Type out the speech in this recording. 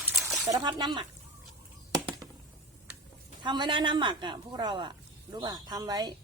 สารพัดน้ำหมัก ทำไว้นะน้ำหมักอ่ะ พวกเราอ่ะ รู้ป่ะทำไว้